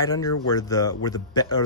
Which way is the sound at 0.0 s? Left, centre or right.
Centre.